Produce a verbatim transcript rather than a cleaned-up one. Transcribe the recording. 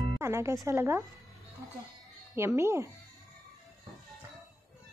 खाना कैसा लगा? यम्मी है।